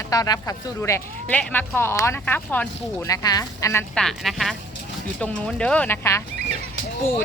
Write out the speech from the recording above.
ต้อนรับขับสู้ดูแลและมาขอนะคะ พรปู่นะคะ อนันตะนะคะ อยู่ตรงนู้นเด้อนะคะ ปู่